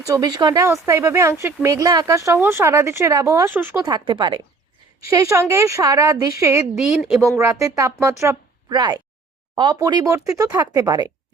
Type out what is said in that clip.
24 ঘন্টায় অস্থায়ীভাবে আংশিক মেঘলা আকাশ সহ সারা দেশের আবহাওয়া শুষ্ক থাকতে পারে। সেই সঙ্গে সারা দেশে দিন এবং রাতের তাপমাত্রা প্রায় অপরিবর্তিত থাকতে পারে।